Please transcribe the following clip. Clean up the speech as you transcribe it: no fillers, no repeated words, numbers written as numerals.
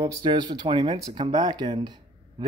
Go upstairs for 20 minutes and come back and